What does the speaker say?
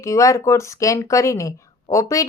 QR code scan કરીને OPD.